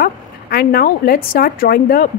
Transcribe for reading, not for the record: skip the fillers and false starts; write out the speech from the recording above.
And now let's start drawing the